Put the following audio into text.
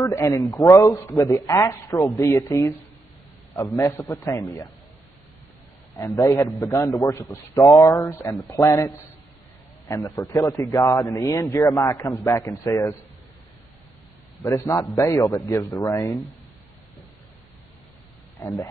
And engrossed with the astral deities of Mesopotamia. And they had begun to worship the stars and the planets and the fertility god. In the end, Jeremiah comes back and says, but it's not Baal that gives the rain, and the